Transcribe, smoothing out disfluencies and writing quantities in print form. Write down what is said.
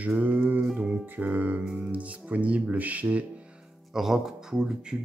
Jeu donc disponible chez Rockpool.